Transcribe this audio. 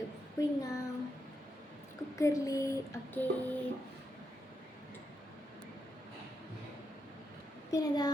പുഴുങ്ങാം കുക്കറിൽ. ഓക്കേ, പിന്നെ.